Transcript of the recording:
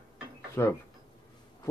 Serve.